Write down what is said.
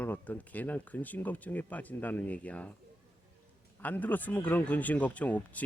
어떤 괜한 근심 걱정에 빠진다는 얘기야. 안 들었으면 그런 근심 걱정 없지.